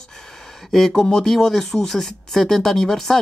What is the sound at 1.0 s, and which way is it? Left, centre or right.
Speech, centre.